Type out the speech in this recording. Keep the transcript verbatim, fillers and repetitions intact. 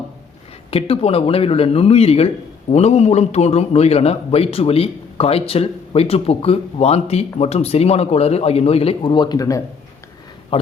கெட்டுப்போன உணவில் உள்ள நுண்ணுயிரிகள் உணவு மூலம் தோன்றும் நோய்களான வயிற்று வலி, காய்ச்சல், வயிற்றுப்போக்கு, வாந்தி மற்றும் செரிமான கோளாறு ஆகிய நோய்களை உருவாக்கின்றன.